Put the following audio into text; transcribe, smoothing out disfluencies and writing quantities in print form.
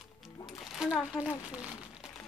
하나, 하나, 둘.